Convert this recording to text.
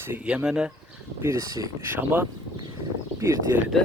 Yemen'e, birisi Şam'a, bir diğeri de